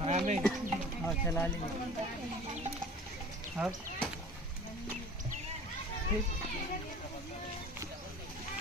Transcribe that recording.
हाँ, चला लेंगे। हाँ।